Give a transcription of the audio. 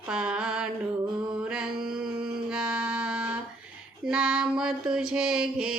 पांडुरंगा. नाम तुझे.